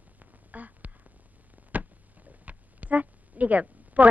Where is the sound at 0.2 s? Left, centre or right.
Right.